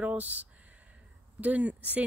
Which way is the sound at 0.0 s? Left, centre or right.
Right.